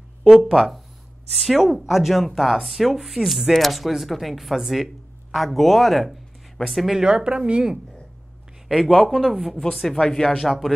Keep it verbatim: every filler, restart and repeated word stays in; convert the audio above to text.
Opa, se eu adiantar, se eu fizer as coisas que eu tenho que fazer agora, vai ser melhor para mim. É igual quando você vai viajar, por